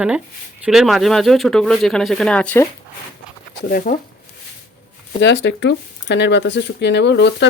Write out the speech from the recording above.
এখানে চুলের মাঝে মাঝেও ছোটোগুলো যেখানে সেখানে আছে। তো দেখো, জাস্ট একটু ফ্যানের বাতাসে শুকিয়ে নেব। রোদটা।